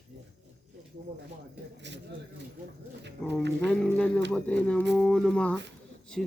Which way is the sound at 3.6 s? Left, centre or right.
Centre.